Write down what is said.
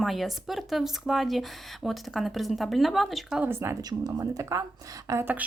Має спирт в складі. От така непрезентабельна баночка, але ви знаєте, чому вона в мене така. Так.